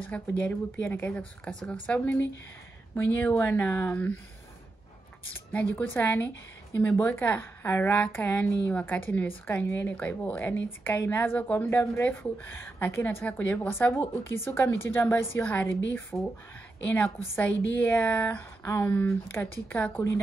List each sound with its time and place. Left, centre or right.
0.0 s a woman's voice: left
2.9 s a woman's voice: left
5.5 s a woman's voice: centre
18.6 s a woman's voice: left